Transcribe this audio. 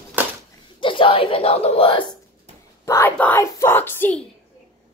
That's not even on the list. Bye-bye, Foxy.